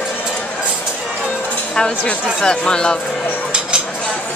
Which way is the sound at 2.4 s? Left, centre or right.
Centre.